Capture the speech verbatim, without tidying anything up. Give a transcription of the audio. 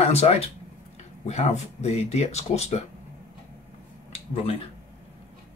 Right hand side, we have the D X cluster running.